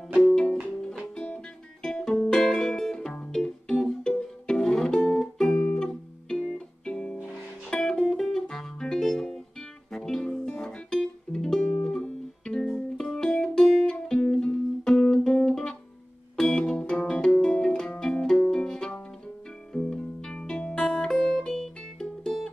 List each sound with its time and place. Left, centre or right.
0.1 s music: centre
1.1 s music: centre